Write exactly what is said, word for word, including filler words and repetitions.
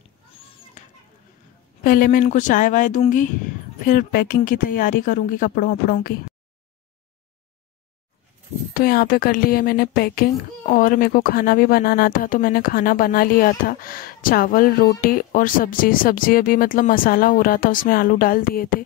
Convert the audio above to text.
पहले मैं इनको चाय वाय दूंगी, फिर पैकिंग की तैयारी करूंगी कपड़ों वपड़ों की। तो यहाँ पे कर ली है मैंने पैकिंग, और मेरे को खाना भी बनाना था तो मैंने खाना बना लिया था, चावल, रोटी और सब्ज़ी। सब्ज़ी अभी मतलब मसाला हो रहा था, उसमें आलू डाल दिए थे।